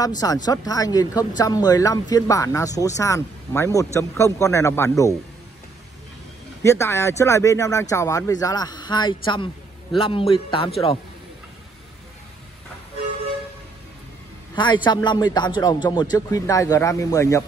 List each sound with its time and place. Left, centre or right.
0.2 s speech: centre
6.6 s speech: centre
14.5 s speech: centre